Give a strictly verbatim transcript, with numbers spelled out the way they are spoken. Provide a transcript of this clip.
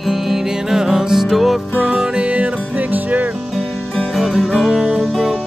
In a storefront, in a picture of an old broke.